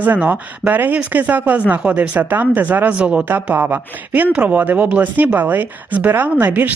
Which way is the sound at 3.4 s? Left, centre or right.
Right.